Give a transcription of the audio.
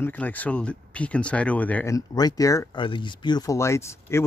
We can like sort of peek inside over there, and right there are these beautiful lights. It